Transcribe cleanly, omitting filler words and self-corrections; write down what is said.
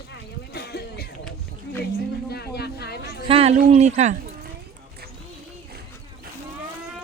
ค่ะลุงนี่ค่ะ